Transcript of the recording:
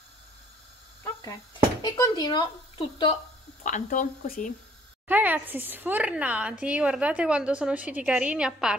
Ok, e continuo tutto quanto così. Ragazzi, sfornati, guardate quanto sono usciti carini, a parte.